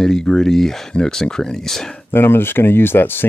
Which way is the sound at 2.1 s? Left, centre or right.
Left.